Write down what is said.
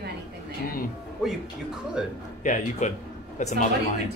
Anything there. Well, you could. Yeah, you could. That's a mother-in-law.